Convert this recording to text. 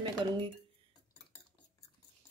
मैं करूँगी।